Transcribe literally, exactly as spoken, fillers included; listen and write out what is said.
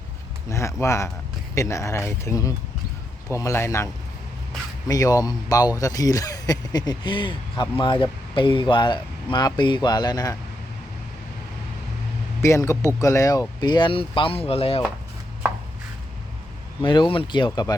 นะฮะว่าเป็นอะไรถึง พวงมาลัยหนัก ไม่ยอมเบาสักทีเลย ขับมาจะปีกว่ามาปีกว่าแล้วนะฮะ เปลี่ยนกระปุกก็แล้ว เปลี่ยนปั๊มก็แล้ว ไม่รู้มันเกี่ยวกับอะไร